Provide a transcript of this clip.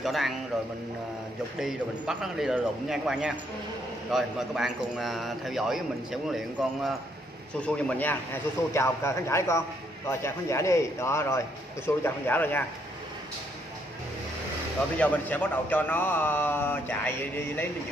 Cho nó ăn rồi mình dục đi rồi mình bắt nó đi là lụng nha các bạn nha. Rồi mời các bạn cùng theo dõi, mình sẽ huấn luyện con Su Su cho mình nha. Su Su chào khán giả đi con. Rồi chào khán giả đi. Đó rồi, Su Su chào khán giả rồi nha. Rồi bây giờ mình sẽ bắt đầu cho nó chạy đi lấy.